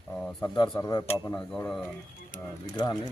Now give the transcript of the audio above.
సర్దార్ సర్వాయి పాపన్న గౌడ విగ్రహాన్ని.